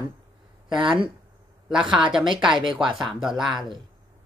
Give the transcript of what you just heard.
ฉะนั้น ราคาจะไม่ไกลไปกว่า 3 ดอลลาร์เลย